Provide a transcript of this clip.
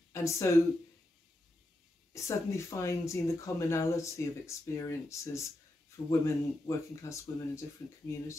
And so suddenly finding the commonality of experiences for women, working class women in different communities.